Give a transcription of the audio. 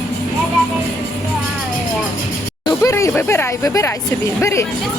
Ну бери, вибирай, вибирай собі, бери.